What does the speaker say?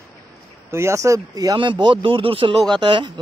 तो यहाँ में बहुत दूर दूर से लोग आता है।